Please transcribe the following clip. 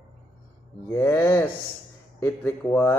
Yes, it requires.